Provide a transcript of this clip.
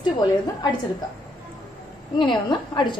പോലെ ഒന്ന് അടിച്ചെടുക്കാം. ഇങ്ങനെ ഒന്ന് അടിച്ചെടുക്കാം.